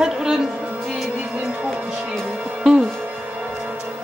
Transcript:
Oder den Totenschädel.